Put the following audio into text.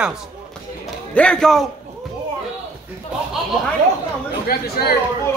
There you go. Don't grab the shirt.